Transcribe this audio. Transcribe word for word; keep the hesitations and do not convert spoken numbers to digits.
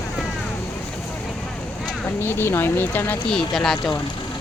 วันนี้ดีหน่อยมีเจ้าหน้าที่จราจร